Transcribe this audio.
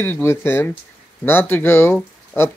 With him not to go up.